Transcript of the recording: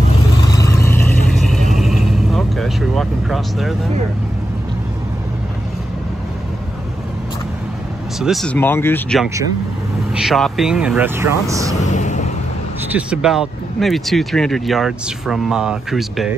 Okay, should we walk across there then? Sure. So this is Mongoose Junction, shopping and restaurants. It's just about maybe 200-300 yards from Cruz Bay.